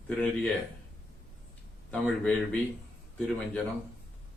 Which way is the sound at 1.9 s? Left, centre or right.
Centre.